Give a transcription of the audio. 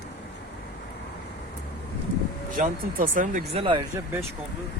Jantın tasarımı da güzel ayrıca 5 kollu.